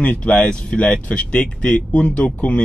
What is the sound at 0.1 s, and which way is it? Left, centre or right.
Speech, left.